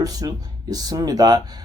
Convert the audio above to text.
수 있습니다.